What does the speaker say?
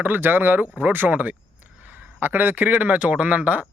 జగన్ గారు road show ఉంటుంది. అక్కడ ఏదో క్రికెట్ మ్యాచ్ ఒకటి ఉందంట.